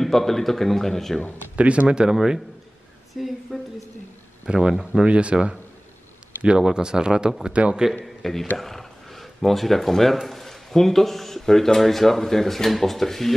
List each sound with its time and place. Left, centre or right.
0.0 s speech: centre
1.6 s speech: right
2.0 s a woman's voice: centre
4.5 s speech: centre
5.0 s speech: right
7.5 s speech: right
8.0 s a man's voice: centre